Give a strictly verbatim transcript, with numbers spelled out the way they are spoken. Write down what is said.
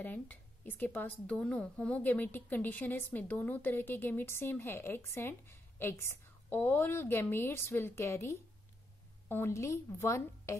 इसके पास दोनों homogametic condition है, इसमें दोनों तरह के गैमेट सेम है, X and X. All gametes will carry only one.